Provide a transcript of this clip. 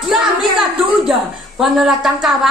Amiga tuya, cuando la están cavando.